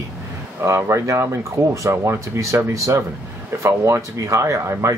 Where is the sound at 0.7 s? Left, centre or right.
Right.